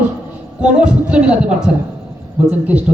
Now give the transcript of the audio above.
কোনো সূত্রে মিলাতে পারছে না। বলছেন কেষ্ট।